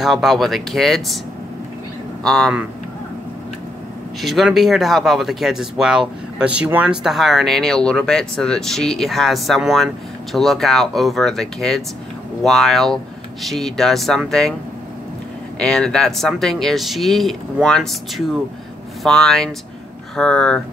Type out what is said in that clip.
Help out with the kids. She's going to be here to help out with the kids as well, but she wants to hire a nanny a little bit so that she has someone to look out over the kids while she does something. And that something is she wants to find her.